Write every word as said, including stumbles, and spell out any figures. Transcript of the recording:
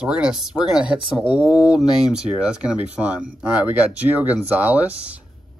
So we're gonna we're gonna hit some old names here. That's gonna be fun. All right, we got Gio Gonzalez.